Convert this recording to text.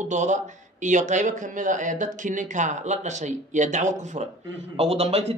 Dooda iyo qaybo kamid a ee dadkii ninkaa la dhashay yaa dacwad ku furay. Ugu dambeyntii.